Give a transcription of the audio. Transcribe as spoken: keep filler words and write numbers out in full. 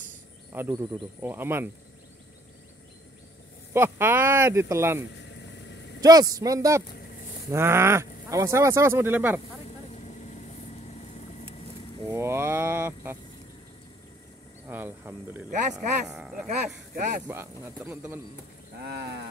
Aduh, duh, duh, duh. Oh, aman. Wah, ditelan. Jos, mantap. Nah, awas, awas, awas mau dilempar. Wah. Alhamdulillah. Gas, gas, gas, gas. Banget, teman-teman. Nah.